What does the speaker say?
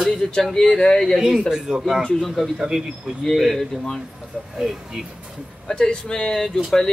जो चंगेर है या इन चीज़ों का भी अभी भी कुछ ये डिमांड मतलब है जी। अच्छा, इसमें जो पहले।